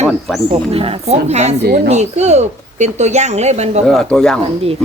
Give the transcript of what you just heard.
นอนฝันดี 650 นี่คือเป็นตัวอย่างเลยมันบ่ เออ ตัวอย่าง ฝันดี